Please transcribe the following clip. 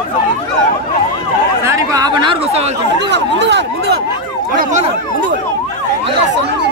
Sir ఇప్పుడు half an hour కూర్చోవాల్సి.